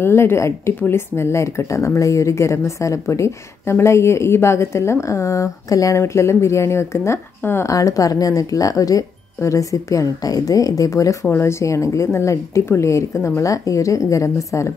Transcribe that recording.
നല്ലൊരു അടിപൊളി സ്മെല്ലായിരിക്കും കേട്ടോ നമ്മളെ ഈ ഒരു ഗരം മസാലപ്പൊടി. നമ്മളെ ഈ ഭാഗത്തെല്ലാം കല്യാണ വീട്ടിലെല്ലാം ബിരിയാണി വെക്കുന്ന ആൾ പറഞ്ഞു തന്നിട്ടുള്ള ഒരു റെസിപ്പിയാണ് കേട്ടോ ഇത്. ഇതേപോലെ ഫോളോ ചെയ്യുകയാണെങ്കിൽ നല്ല അടിപൊളിയായിരിക്കും നമ്മളെ ഈ ഒരു ഗരം മസാല.